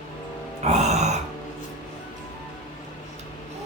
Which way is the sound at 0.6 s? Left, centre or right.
Right.